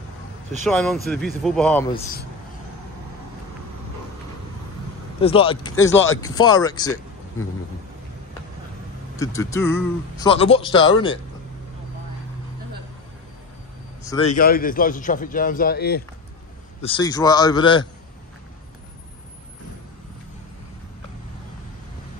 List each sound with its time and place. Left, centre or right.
0.7 s speech: centre
5.2 s speech: centre
9.2 s speech: centre
14.3 s a man's voice: left
16.8 s speech: centre